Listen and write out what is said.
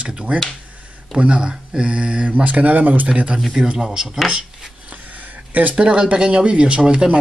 Que tuve. Pues nada, más que nada me gustaría transmitiroslo a vosotros. Espero que el pequeño vídeo sobre el tema